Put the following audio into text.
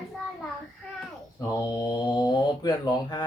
ก็ร้องไห้ อ๋อเพื่อนร้องไห้